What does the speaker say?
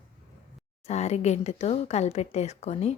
ఒకసారి గెంటెతో కలిపెట్టేసుకొని.